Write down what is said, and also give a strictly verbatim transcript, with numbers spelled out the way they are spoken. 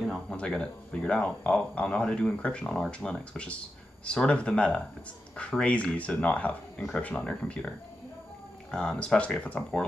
You know, once I get it figured out, I'll, I'll know how to do encryption on Arch Linux, which is sort of the meta. It's crazy to not have encryption on your computer, um, especially if it's a portable.